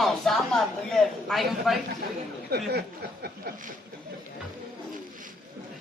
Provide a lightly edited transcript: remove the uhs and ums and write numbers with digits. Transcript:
Osama bin Laden. I am fighting.